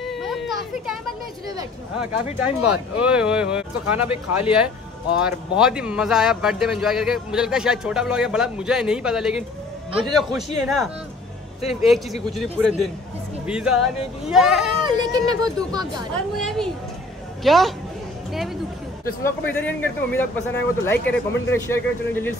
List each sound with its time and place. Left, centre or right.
0.1 s children playing: centre
1.6 s speech: centre
14.8 s speech: centre
16.3 s speech: centre
19.2 s speech: centre